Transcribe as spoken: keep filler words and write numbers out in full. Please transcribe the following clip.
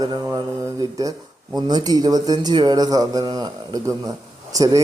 സാധനങ്ങളാണ് കിറ്റ്. മുന്നൂറ്റി ഇരുപത്തഞ്ച് രൂപയുടെ സാധനങ്ങൾ എടുക്കുന്ന ചെറിയ.